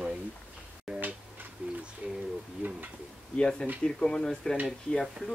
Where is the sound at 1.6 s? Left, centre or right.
Right.